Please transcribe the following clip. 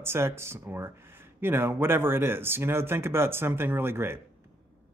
Sex or, you know, whatever it is. You know, think about something really great.